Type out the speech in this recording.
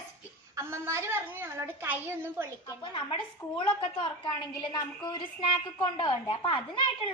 അമ്മമാര് പറഞ്ഞു ഞങ്ങളോട് കൈയൊന്നും പൊള്ളിക്കണ്ട. അപ്പൊ നമ്മുടെ സ്കൂളൊക്കെ തുറക്കാണെങ്കിൽ നമുക്ക് ഒരു സ്നാക്ക് കൊണ്ടുപോകണ്ടേ? അപ്പൊ അതിനായിട്ടുള്ള